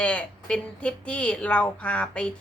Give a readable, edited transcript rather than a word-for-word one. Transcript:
เป็นทริปที่เราพาไป